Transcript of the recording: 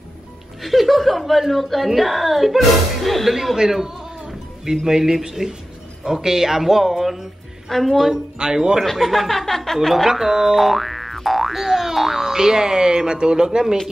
Kabalo ka na. Kabalo. Dali mo kayo na. Read my lips eh. Okay, I'm one. I'm one. I won. Okay lang. Tulog na ko. Yay! Matulog na mi.